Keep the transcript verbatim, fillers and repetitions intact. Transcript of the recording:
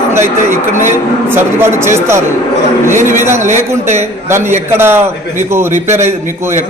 అయితే ఇక్కడనే సర్దుబాటు చేస్తారు. లేని విధంగా లేకుంటే దాన్ని ఎక్కడ మీకు రిపేర్ మీకు.